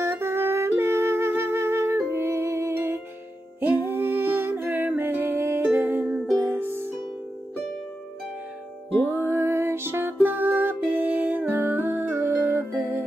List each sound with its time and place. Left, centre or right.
0.0 s music: right
9.2 s music: right